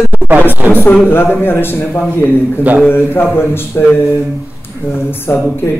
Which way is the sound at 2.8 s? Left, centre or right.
Left.